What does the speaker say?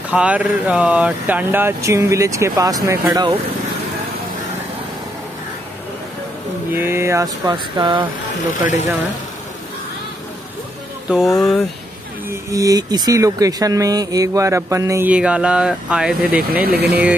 खार टांडा चिम विलेज के पास में खड़ा हूँ। ये आसपास का लोकेशन है। तो ये इसी लोकेशन में एक बार अपन ने ये गाला आए थे देखने, लेकिन ये।